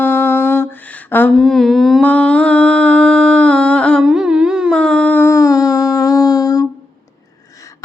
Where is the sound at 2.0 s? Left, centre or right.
Centre.